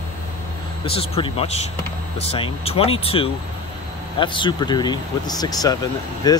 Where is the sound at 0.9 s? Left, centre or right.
Centre.